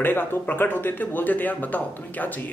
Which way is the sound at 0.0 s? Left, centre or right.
Left.